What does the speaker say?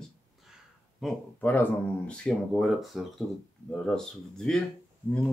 Ну, по разным схемам говорят, кто-то раз в 2 минуты.